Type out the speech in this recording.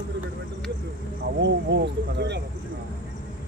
हाँ, वो।